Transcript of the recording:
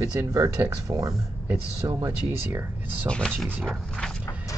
It's in vertex form, it's so much easier. It's so much easier.